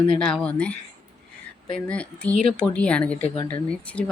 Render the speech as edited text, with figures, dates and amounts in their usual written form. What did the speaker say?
ഇടാൻ പോകുന്നത്. അപ്പോൾ ഇന്ന് തീരെ പൊടിയാണ് കിട്ടിക്കൊണ്ടിരുന്നത്. ഇച്ചിരി.